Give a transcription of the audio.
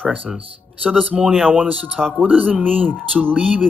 Presence. So this morning I want us to talk, what does it mean to live